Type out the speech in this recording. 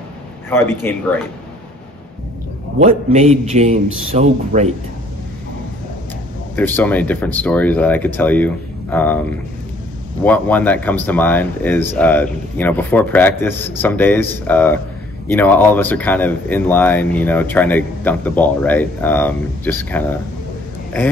How I became great. What made James so great? There's so many different stories that I could tell you. One that comes to mind is, before practice some days, all of us are kind of in line, trying to dunk the ball, right? Just kind of, hey,